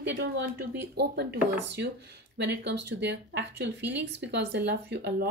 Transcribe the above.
They don't want to be open towards you when it comes to their actual feelings because they love you a lot.